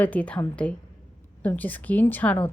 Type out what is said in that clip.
ती थांबते, तुमची स्किन छान होते.